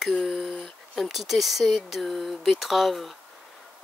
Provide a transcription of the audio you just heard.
Un petit essai de betterave.